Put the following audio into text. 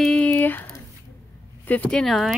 59.